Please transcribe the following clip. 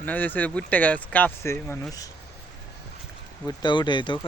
মানে ওই যে ভুট্টা গাছ কাটছে মানুষ, ভুট্টা উঠে তো।